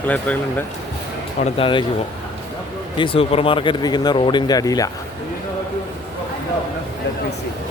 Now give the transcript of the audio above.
എസ്കലേറ്ററുകളുണ്ട്. അവിടെ താഴേക്ക് പോകും. ഈ സൂപ്പർ മാർക്കറ്റ് ഇരിക്കുന്ന റോഡിന്റെ അടിയിലാണ്.